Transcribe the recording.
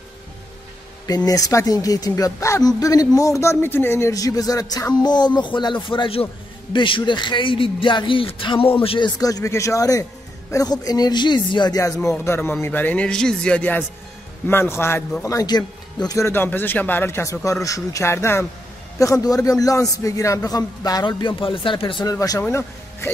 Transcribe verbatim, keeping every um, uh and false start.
به نسبت اینکه تیم بیاد. ببینید مرغدار می‌تونه انرژی بذاره تمام خلل و فرج رو بشوره، خیلی دقیق تمامش اسکاچ بکشه، آره، ولی خب انرژی زیادی از مرغدار ما می‌بره، انرژی زیادی از من خواهد برد. من که دکتر دامپزشکم، به هر حال کسب کار رو شروع کردم، بخوام دوباره بیام لانس بگیرم، بخوام به هر حال بیام بالا سر پرسنل باشم و اینا.